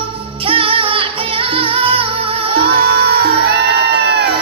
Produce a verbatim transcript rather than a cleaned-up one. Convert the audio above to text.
کەعبەیە.